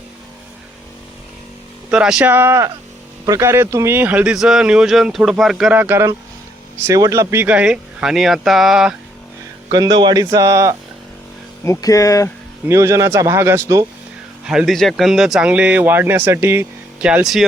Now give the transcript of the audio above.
तर अशा प्रकारे तुम्ही हळदीचं नियोजन थोडंफार करा, कारण शेवटला पीक आहे आणि आता कंदवाढीचा मुख्य नियोजनाचा भाग असतो. हळदीचे कंद चांगले वाढण्यासाठी कॅल्शियम.